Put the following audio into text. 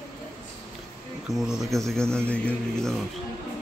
Bakın burada da gezegenlerle ilgili bilgiler var.